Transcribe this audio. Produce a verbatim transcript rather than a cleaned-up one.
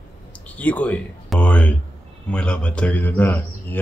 কি কয়? Oi, moi la bacha ke na.